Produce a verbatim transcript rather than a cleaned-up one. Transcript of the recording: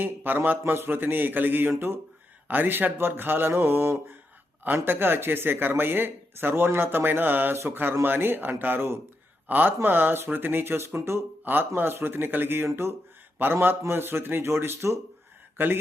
పరమాత్మ స్మృతిని కలిగి ఉంటూ అరిషడ్వర్గాలను అంటక చేసే కర్మయే సర్వోన్నతమైన సుకర్మ అని అంటారు. ఆత్మ స్మృతిని చేసుకుంటూ, ఆత్మ స్మృతిని కలిగి ఉంటూ, పరమాత్మ స్మృతిని జోడిస్తూ కలిగి.